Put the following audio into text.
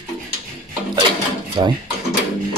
Vai.